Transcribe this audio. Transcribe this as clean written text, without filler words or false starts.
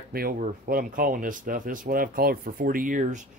Me over what I'm calling this stuff. This is what I've called it for 40 years.